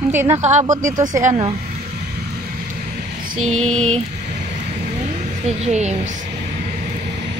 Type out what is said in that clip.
Hindi nakaabot dito si ano. Si James.